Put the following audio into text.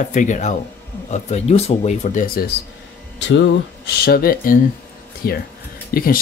I figured out of a useful way for this is to shove it in here. You can.